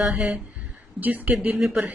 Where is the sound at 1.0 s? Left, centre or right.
Right.